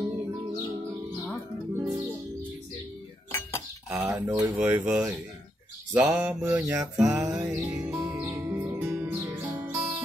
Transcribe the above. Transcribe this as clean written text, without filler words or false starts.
Hà Nội vời vợi gió mưa nhạt phai.